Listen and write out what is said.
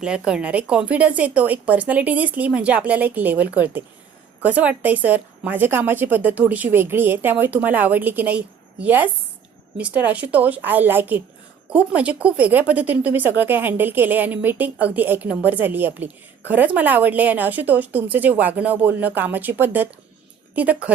आपल्याला कळणार. एक कॉन्फिडन्स येतो, एक पर्सनॅलिटी दिसली म्हणजे आपल्याला एक लेवल कळते. कसं वाटतंय सर? माझ्या कामाची पद्धत थोडीशी वेगळी आहे, त्यामुळे तुम्हाला आवडली की नाही? Yes Mister Ashutosh, I like it. खूप म्हणजे खूप वेगळ्या पद्धतीने तुम्ही सगळं काही हँडल केलं आहे आणि मीटिंग अगदी एक नंबर झाली आहे आपली. खरंच मला आवडले. आणि आशुतोष, तुमचं जे वागणं, बोलणं, कामाची पद्धत ती तर.